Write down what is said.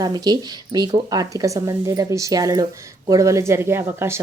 మీకు ఆర్థిక సంబంధిత విషయాలలో గొడవలు జరిగే అవకాశం.